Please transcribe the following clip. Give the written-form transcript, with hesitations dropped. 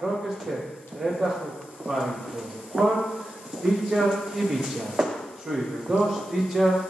Rock step, dreta hook, bind, quart, mitja i mitja. Swivel 2, mitja.